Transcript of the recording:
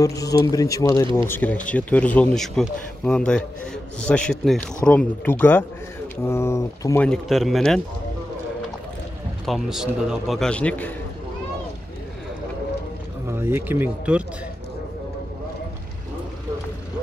411 модель болуш керек же 413пү. Мынандай защитный хром дуга, туманниктер менен, там үстүндө да багажник. 2004.